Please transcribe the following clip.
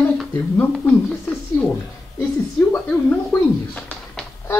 Eu não conheço esse homem. Esse Silva eu não conheço.